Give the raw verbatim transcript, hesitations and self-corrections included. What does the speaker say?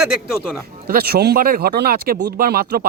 দেখতে হতো না। দাদা, সোমবারের ঘটনা আজকে বুধবার মাত্র।